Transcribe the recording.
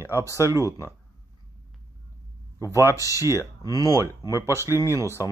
Абсолютно. Вообще ноль. Мы пошли минусом.